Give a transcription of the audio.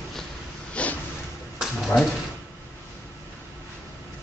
All right.